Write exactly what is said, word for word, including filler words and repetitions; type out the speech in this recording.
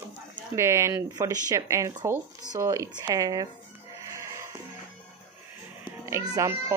Then for the shape and code, so it have example.